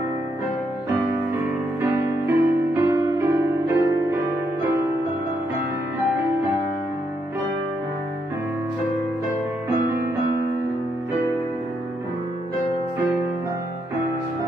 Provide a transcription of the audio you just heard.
(no speech)